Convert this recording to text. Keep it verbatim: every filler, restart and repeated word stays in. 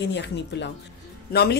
Yakhni pulao. Normally.